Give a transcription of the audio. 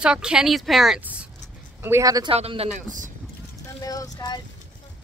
Saw Kenny's parents. And we had to tell them the news. The news, guys.